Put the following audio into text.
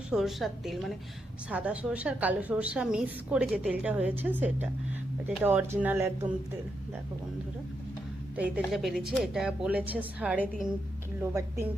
সরষার তেল, মানে সাদা সরষা আর কালো সরষা মিক্স করে যে তেলটা হয়েছে সেটা, বাট এটা অরিজিনাল একদম তেল। দেখো বন্ধুরা, তো এই তেলটা বেরিয়েছে। এটা বলেছে 3.5 কিলো বা 3।